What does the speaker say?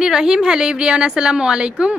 রহিম। Hello everyone, আসসালামু আলাইকুম।